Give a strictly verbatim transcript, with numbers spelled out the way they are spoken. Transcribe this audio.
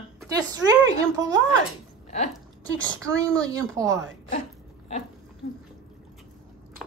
That's very impolite. It's extremely impolite.